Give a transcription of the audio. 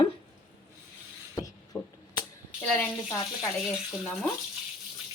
ఇలా 2 సార్లు కడిగేసుకుందాము.